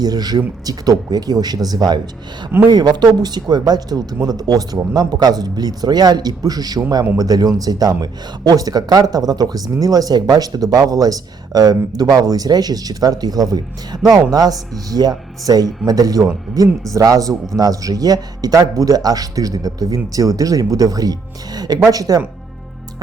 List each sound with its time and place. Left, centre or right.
0.0 s a man's voice: right